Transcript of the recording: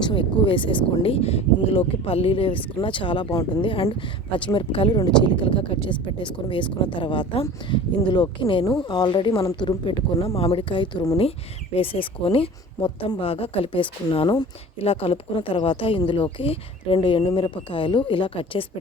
ఎక్కువ వేసేసుకోండి. ఇందులోకి పల్లీలు వేసుకున్నా చాలా బాగుంటుంది. అండ్ పచ్చిమిరపకాయలు 2 చీలికలుగా కట్ చేసి పెట్టేసుకొని వేసుకున్న తర్వాత ఇందులోకి నేను ఆల్రెడీ మనం తురుము పెట్టుకున్న మామిడికాయ తురుముని వేసేసుకొని మొత్తం బాగా కలిపేసుకున్నాను. ఇలా కలుపుకున్న తర్వాత ఇందులోకి 2 ఎండుమిరపకాయలు ఇలా కట్ చేసి.